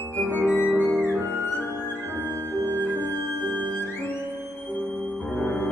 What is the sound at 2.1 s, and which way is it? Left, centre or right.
Music, left.